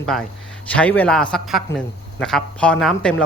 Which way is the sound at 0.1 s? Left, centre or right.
Centre.